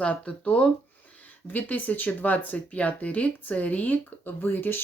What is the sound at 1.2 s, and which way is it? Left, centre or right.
Speech, left.